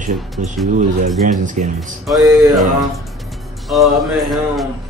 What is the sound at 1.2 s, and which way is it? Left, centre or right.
Speech, right.